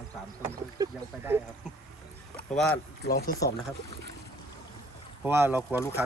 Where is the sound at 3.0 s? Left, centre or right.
Left.